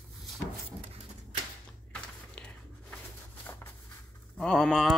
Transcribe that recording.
Oh,